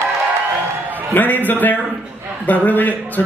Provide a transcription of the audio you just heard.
My name's up there, but really, to